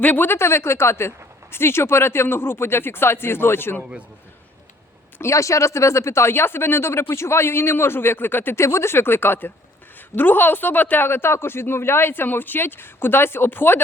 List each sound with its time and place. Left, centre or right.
0.0 s speech: left
5.2 s speech: left